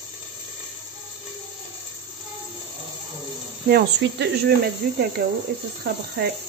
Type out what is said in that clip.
Et ensuite, je vais mettre du cacao et ce sera prêt.